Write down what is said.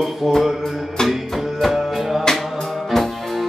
Fuerte y clara.